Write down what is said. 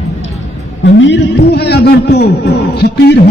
अमीर तू है अगर तो हकीर।